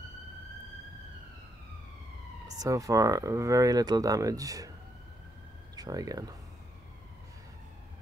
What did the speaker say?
So far, very little damage. Try again.